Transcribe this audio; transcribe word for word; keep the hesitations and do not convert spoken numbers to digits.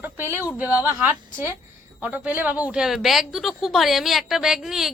Auto পেলে উঠবে, বাবা হাঁটছে, অটো পেলে বাবা উঠে যাবে। ব্যাগ দুটো খুব ভারী, আমি একটা ব্যাগ নিয়ে।